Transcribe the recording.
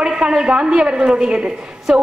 Kodaikanal Gandhi அவர்களுடையது. So.